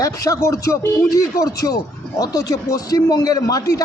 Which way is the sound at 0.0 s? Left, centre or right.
Left.